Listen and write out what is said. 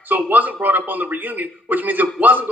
So it wasn't brought up on the reunion, which means it wasn't.